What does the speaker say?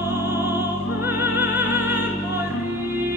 (no speech)